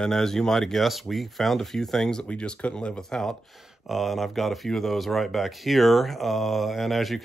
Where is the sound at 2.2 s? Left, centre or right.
Left.